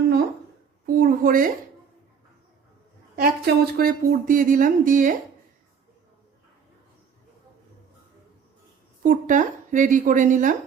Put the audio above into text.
পুর ভরে 1 চামচ করে পুর দিয়ে দিলাম, দিয়ে পুরটা রেডি করে নিলাম।